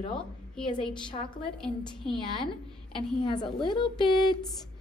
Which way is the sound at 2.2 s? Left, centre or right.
Centre.